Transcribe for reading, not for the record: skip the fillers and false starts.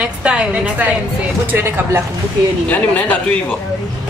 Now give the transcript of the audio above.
Next time, next time. Hebu tuende kabla kumbuke hiyo ni. Yaani mnaenda tu hivyo.